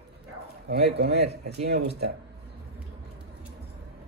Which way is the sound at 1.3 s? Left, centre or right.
Right.